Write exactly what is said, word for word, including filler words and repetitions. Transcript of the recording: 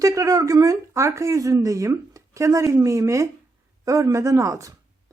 Tekrar örgümün arka yüzündeyim. Kenar ilmeğimi örmeden aldım.